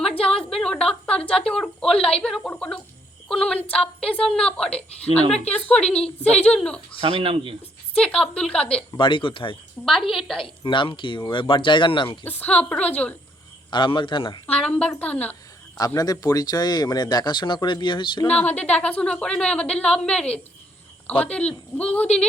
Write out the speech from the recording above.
আমার যে হাজবেন্ড ও ডাক্তার, যাতে ওর লাইফের ওপর কোনো কোনো মানে চাপ প্রেশার না পড়ে। কি নাম? আমরা কেস করিনি সেই জন্য। স্বামীর নাম কি? শেখ আব্দুল কাদের। বাড়ি কোথায়? বাড়ি এটাই। নাম কি? বা জায়গার নাম কি? সাঁপরজল। আরামবাগ থানা। আরামবাগ থানা। আপনাদের পরিচয়ে মানে দেখাশোনা করে বিয়ে হয়েছিল? না, আমাদের দেখাশোনা করে নয়, আমাদের লাভ ম্যারেজ। আমাদের বহুদিনের।